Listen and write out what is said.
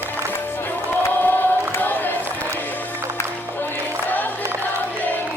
Любов до весни, вони завжди там, де.